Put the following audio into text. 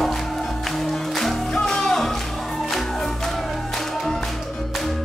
Come on!